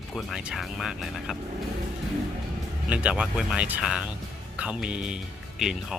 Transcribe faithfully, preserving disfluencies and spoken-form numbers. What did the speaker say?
กล้วยไม้ช้างมากเลยนะครับ เนื่องจากว่ากล้วยไม้ช้างเขามีกลิ่นหอม